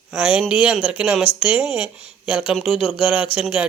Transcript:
Hi అండి, అందరికీ నమస్తే. Welcome to Durga locks and garden.